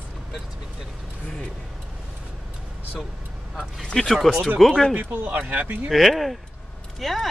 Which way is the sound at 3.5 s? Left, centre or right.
Centre.